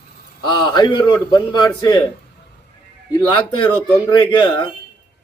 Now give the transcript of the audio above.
ಆ highway road ಬಂದ್ ಮಾಡಿಸಿ, ಇಲ್ಲಿ ಆಗ್ತಾ ಇರೋ ತೊಂದರೆಗೆ.